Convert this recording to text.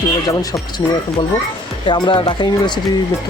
কীভাবে যাবেন সব কিছু নিয়ে এখন বলবো। আমরা ঢাকা ইউনিভার্সিটি মেট্রো।